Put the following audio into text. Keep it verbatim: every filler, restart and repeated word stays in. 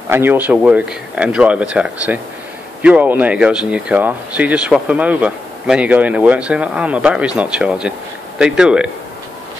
And you also work and drive a taxi. Your alternator goes in your car, so you just swap them over. Then you go into work and say, oh, my battery's not charging. They do it.